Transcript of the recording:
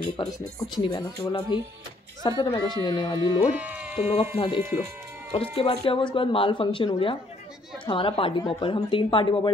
पर उसने कुछ नहीं पहना। उसने बोला भाई सर पे तो मैं कुछ नहीं लेने वाली लोड, तुम लोग अपना देख लो। और उसके बाद क्या हुआ, उसके बाद माल फंक्शन हो गया हमारा पार्टी पॉपर। हम 3 पार्टी पॉपर।